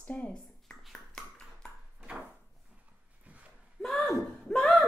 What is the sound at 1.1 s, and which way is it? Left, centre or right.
Ping, centre.